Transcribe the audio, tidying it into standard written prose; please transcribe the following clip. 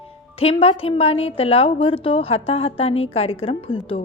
थेंबा थेंबाने तलाव भरतो, हाताहाताने कार्यक्रम फुलतो.